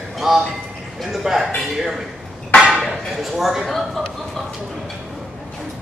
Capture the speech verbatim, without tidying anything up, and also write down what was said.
Um, in the back, can you hear me? Is this working?